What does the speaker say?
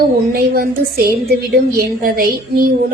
உன்னை வந்து சேர்ந்துவிடும் என்பதை நீ.